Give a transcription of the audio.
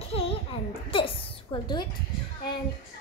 Okay, and this will do it. And